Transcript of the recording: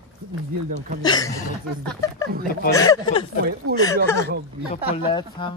Uwielbiam kamienie. To jest moje ulubione hobby. To polecam.